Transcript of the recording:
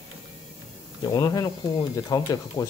이제 오늘 해놓고 이제 다음 주에 갖고.